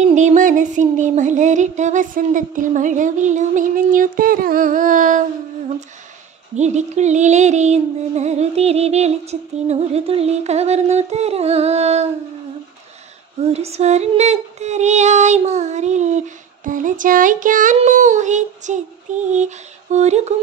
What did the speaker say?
എന്റെ മനസ്സിന്റെ മലരിട്ട വസന്തത്തിൽ മഴവില്ലുമെനഞ്ഞു തരാം. മിഴിക്കുള്ളിലെരിയുന്ന നറുതിരി വെളിച്ചത്തിനൊരു തുള്ളി കവർന്നു തരാം. ഒരു സ്വർണ്ണത്തറിയായി മാറിൽ തല ചായ്ക്കാൻ മോഹിച്ചെത്തി ഒരു.